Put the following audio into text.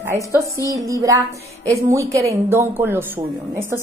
Esto sí, Libra es muy querendón con lo suyo. Esto